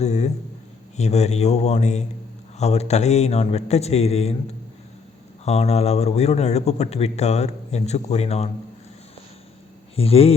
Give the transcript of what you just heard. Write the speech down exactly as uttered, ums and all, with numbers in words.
இவர் யோவானே, அவர் தலையை நான் வெட்டச் செய்தேன், ஆனால் அவர் உயிருடன் எழுப்பப்பட்டு விட்டார் என்று கூறினான். இதே.